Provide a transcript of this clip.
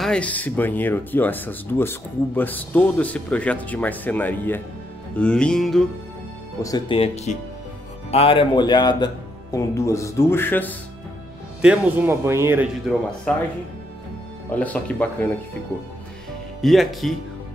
Esse banheiro aqui, ó, essas duas cubas, todo esse projeto de marcenaria lindo. Você tem aqui área molhada com duas duchas. Temos uma banheira de hidromassagem. Olha só que bacana que ficou. E aqui